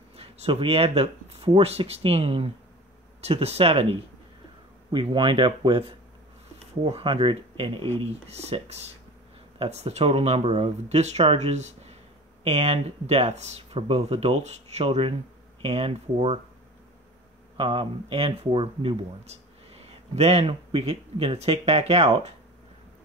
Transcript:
So if we add the 416 to the 70, we wind up with 486. That's the total number of discharges and deaths for both adults, children, and for newborns. Then we're going to take back out